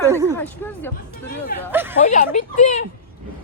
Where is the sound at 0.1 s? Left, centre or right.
Centre.